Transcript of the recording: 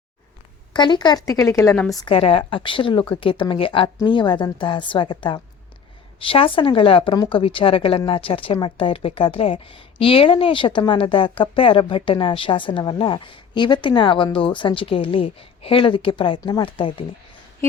ಕಲಿಕಾರ್ಥಿಗಳಿಗೆಲ್ಲ ನಮಸ್ಕಾರ. ಅಕ್ಷರಲೋಕಕ್ಕೆ ತಮಗೆ ಆತ್ಮೀಯವಾದಂತಹ ಸ್ವಾಗತ. ಶಾಸನಗಳ ಪ್ರಮುಖ ವಿಚಾರಗಳನ್ನು ಚರ್ಚೆ ಮಾಡ್ತಾ ಇರಬೇಕಾದ್ರೆ 7ನೇ ಶತಮಾನದ ಕಪ್ಪೆ ಅರಭಟ್ಟನ ಶಾಸನವನ್ನು ಇವತ್ತಿನ ಒಂದು ಸಂಚಿಕೆಯಲ್ಲಿ ಹೇಳೋದಕ್ಕೆ ಪ್ರಯತ್ನ ಮಾಡ್ತಾ ಇದ್ದೀನಿ. ಈ